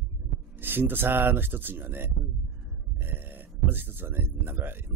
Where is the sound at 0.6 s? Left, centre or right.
Right.